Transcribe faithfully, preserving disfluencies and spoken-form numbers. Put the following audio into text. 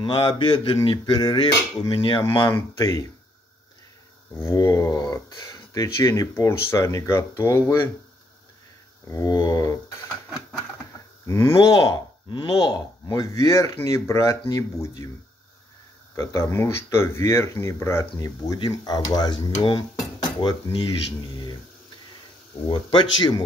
На обеденный перерыв у меня манты. Вот. В течение полчаса они готовы. Вот. Но, но мы верхний брать не будем. Потому что верхний брать не будем, а возьмем вот нижние. Вот. Почему?